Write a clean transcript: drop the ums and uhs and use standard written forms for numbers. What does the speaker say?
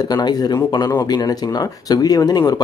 இருக்க நாய்ஸை ரிமூவ் பண்ணணும் அப்படின்னு நினச்சிங்கன்னா ஸோ வீடியோ வந்து நீங்கள் ஒரு